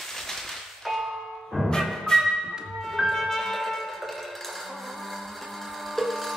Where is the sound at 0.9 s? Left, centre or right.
Centre.